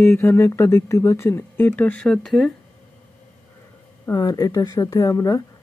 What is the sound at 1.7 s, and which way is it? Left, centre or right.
Speech, left.